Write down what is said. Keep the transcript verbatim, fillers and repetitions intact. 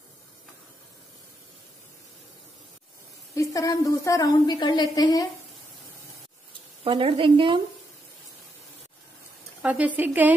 इस तरह हम दूसरा राउंड भी कर लेते हैं। पलट देंगे हम। अब ये सिक गए।